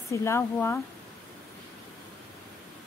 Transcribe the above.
सिला हुआ।